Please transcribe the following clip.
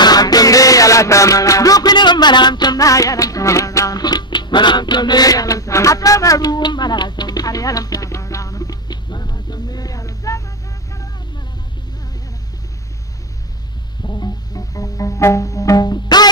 Dukuli malam tumna yalam tamara. Atama rum malam tum yalam tamara.